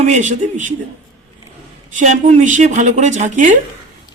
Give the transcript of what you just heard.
আমি এর সাথে মিশিয়ে দেবো। শ্যাম্পু মিশিয়ে ভালো করে ঝাঁকিয়ে।